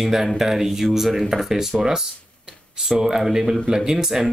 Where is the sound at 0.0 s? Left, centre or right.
Centre.